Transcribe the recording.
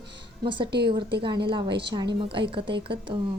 मस्त टीव्हीवरती गाणे लावायचे आणि मग ऐकत ऐकत.